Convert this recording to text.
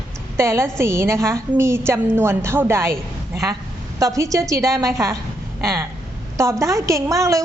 แต่ละสีนะคะมีจำนวนเท่าใดนะคะ ตอบ Teacher จีได้ไหมคะ ตอบได้เก่งมากเลย。